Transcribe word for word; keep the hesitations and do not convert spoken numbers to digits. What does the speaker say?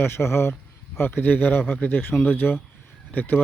শহর, প্রাকৃতিক ঘেরা, প্রাকৃতিক সৌন্দর্য দেখতে।